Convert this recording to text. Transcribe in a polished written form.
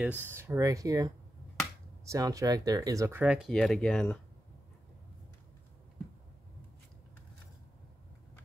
This right here, soundtrack, there is a crack yet again.